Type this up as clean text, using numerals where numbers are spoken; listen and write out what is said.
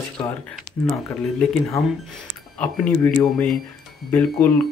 शिकार ना कर ले। लेकिन हम अपनी वीडियो में बिल्कुल।